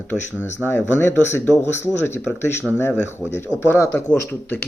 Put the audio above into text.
Точно не знаю. Вони досить довго служать і практично не виходять. Опора також тут такі.